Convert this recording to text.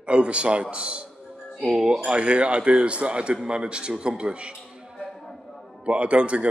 Oversights, or I hear ideas that I didn't manage to accomplish. But I don't think